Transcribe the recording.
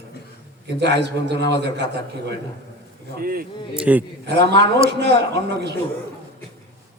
কিন্তু আজ পর্যন্ত নামাজের কাতার ঠিক হয় না। ঠিক। এরা মানুষ না অন্য কিছু?